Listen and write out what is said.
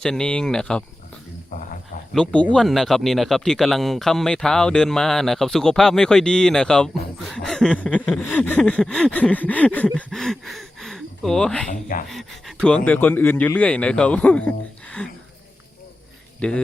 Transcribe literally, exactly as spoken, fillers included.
ชนิงนะครับ ดินฟ้าอากาศ หลวงปู่อ้วนนะครับนี่นะครับ ที่กำลังค้ำไม้เท้าเดินมานะครับ สุขภาพไม่ค่อยดีนะครับ โอ้ย หลังจาก ทวงแต่คนอื่นอยู่เรื่อยนะครับ เดิ